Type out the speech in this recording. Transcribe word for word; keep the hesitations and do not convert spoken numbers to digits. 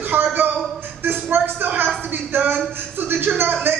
Cargo, this work still has to be done so that you're not next.